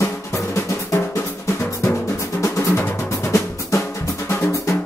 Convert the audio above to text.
(no speech)